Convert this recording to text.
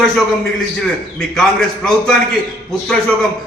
శోకం మిగిలించిన మీ కాంగ్రెస్ ప్రభుత్వానికి పుత్రశోకం.